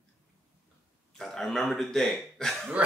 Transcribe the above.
I remember the day.